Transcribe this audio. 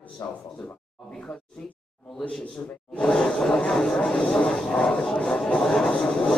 Cell phone device because malicious surveillance.